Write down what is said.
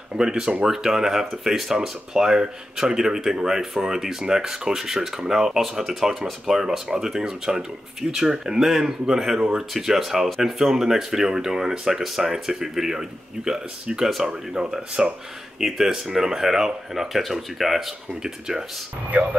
I'm gonna get some work done. I have to FaceTime a supplier, trying to get everything right for these next kosher shirts coming out. Also have to talk to my supplier about some other things I'm trying to do in the future. And then we're gonna head over to Jeff's house and film the next video we're doing. It's like a scientific video. You guys already know that. So eat this and then I'm gonna head out and I'll catch up with you guys when we get to Jeff's.